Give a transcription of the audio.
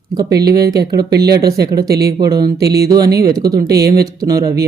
ఇంకా పెళ్లి వేదిక ఎక్కడో, పెళ్లి అడ్రస్ ఎక్కడో తెలియకపోవడం, తెలియదు అని వెతుకుతుంటే ఏం వెతుకుతున్నారు రవి?